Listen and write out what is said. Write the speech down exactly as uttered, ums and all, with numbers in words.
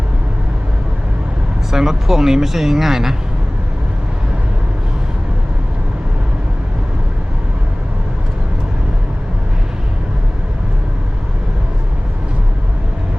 แซงรถพ่วงนี้ไม่ใช่ง่ายๆนะ